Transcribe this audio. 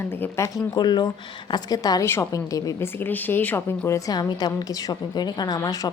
থেকে প্যাকিং করলো। আজকে তারই shopping day, basically সেই শপিং করেছে, আমি তেমন কিছু শপিং করিনি, কারণ আমার।